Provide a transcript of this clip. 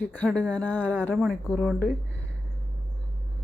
കൊണ്ട് ഞാൻ ആ അരമണിക്കൂർ കൊണ്ട്.